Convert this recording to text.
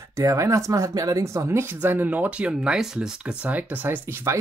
Der Weihnachtsmann hat mir allerdings noch nicht seine Naughty- und Nice-List gezeigt. Das heißt, ich weiß